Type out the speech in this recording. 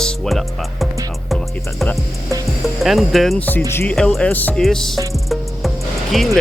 Wala pa. Oh, ito makita dira. And then si GLS is keyless.